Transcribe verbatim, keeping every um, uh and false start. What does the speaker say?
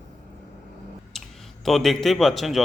তো দেখতেই পাচ্ছেন।